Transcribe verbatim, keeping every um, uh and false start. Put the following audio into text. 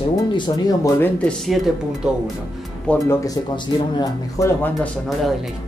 Segundo y sonido envolvente siete punto uno, por lo que se considera una de las mejores bandas sonoras de la historia.